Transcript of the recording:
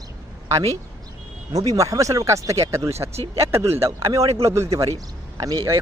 আমি নবী মুহাম্মদ সাল্লাল্লাহু আলাইহি ওয়াসাল্লামের কাছ থেকে একটা দলিল চাচ্ছি, একটা দলিল দাও। আমি অনেকগুলো দলিল দিতে পারি, আমি।